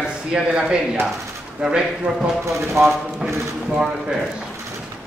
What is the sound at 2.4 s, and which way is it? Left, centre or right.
Speech, right.